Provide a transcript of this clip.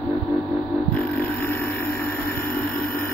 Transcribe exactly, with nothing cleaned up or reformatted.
(no speech)